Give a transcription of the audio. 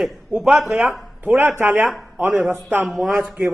ઊભા થયા, થોડા ચાલ્યા અને રસ્તામાં જ.